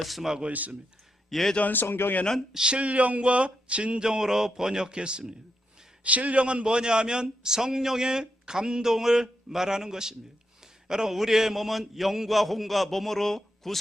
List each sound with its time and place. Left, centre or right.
0.0 s a man's voice: centre
0.4 s speech: right
1.3 s speech: centre
1.7 s speech: left
2.8 s speech: right
4.0 s speech: centre
6.0 s a man's voice: right; by 13.7 s centre